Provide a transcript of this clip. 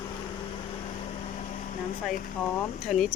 น้ำไฟพร้อมแถวนี้